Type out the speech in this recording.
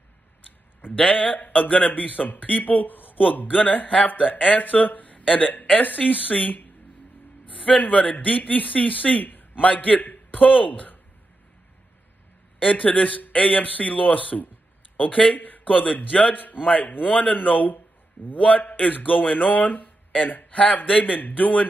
There are going to be some people who are going to have to answer, and the SEC, FINRA, the DTCC might get pulled into this AMC lawsuit, okay? Because the judge might want to know what is going on and have they been doing